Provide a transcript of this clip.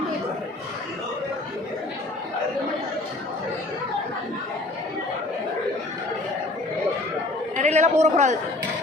இடையில போகக்கூடாது.